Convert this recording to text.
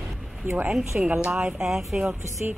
You are entering a live airfield. Proceed.